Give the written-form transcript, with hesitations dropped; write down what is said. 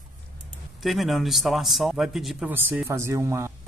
Terminando a instalação, vai pedir para você fazer uma